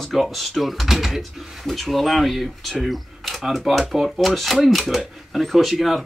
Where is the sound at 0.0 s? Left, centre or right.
Centre.